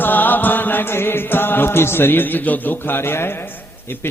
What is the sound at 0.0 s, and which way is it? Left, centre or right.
Chant, left.